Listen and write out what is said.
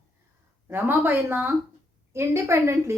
रमाबाईंना independently.